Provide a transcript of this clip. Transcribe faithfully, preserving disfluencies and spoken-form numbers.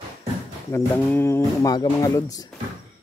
Gandang umaga mga lods.